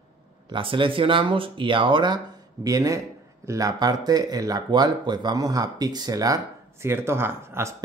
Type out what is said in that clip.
La seleccionamos y ahora viene la parte en la cual pues vamos a pixelar ciertos aspectos.